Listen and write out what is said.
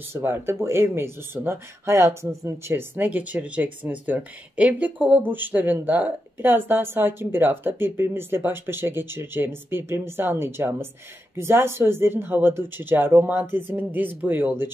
Vardı. Bu ev mevzusunu hayatınızın içerisine geçireceksiniz diyorum. Evli kova burçlarında biraz daha sakin bir hafta, birbirimizle baş başa geçireceğimiz, birbirimizi anlayacağımız, güzel sözlerin havada uçacağı, romantizmin diz boyu olacağı.